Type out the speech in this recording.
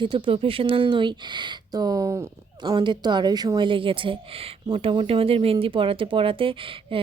যেহেতু প্রফেশনাল নই, তো আমাদের তো আরোই সময় লেগেছে। মোটামুটি আমাদের মেহেন্দি পড়াতে পড়াতে।